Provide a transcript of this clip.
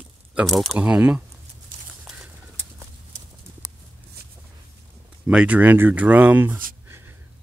of Oklahoma. Major Andrew Drum.